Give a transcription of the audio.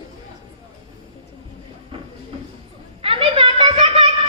আমি বাতাসা খাচ্ছি।